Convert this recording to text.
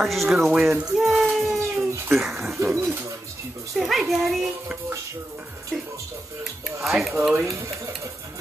Archer's gonna win. Yay! Say hi, Daddy. Hi, Chloe.